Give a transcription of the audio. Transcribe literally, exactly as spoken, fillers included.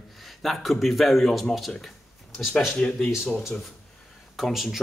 That could be very osmotic, especially at these sort of concentrations.